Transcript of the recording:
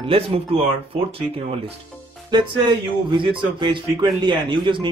Let's move to our fourth trick in our list. Let's say you visit some page frequently and you just need